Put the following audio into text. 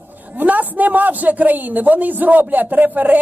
В нас нема вже країни, вони зроблять референдум.